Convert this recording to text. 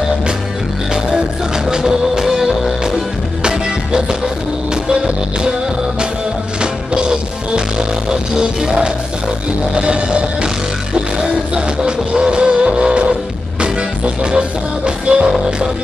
Piensa, amor, piensa que nunca nadie te amará como te amo yo. Piénsalo bien, piensa, amor, si tú no sabes que.